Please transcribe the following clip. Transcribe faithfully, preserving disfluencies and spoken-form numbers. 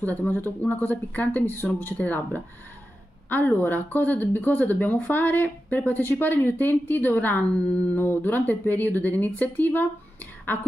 Scusate, ho mangiato una cosa piccante e mi si sono bruciate le labbra. Allora, cosa, cosa dobbiamo fare? Per partecipare gli utenti dovranno, durante il periodo dell'iniziativa, acquistare